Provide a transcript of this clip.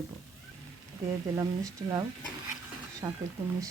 দিয়ে দিলাম মিষ্টি লাউ, সাথে একটু।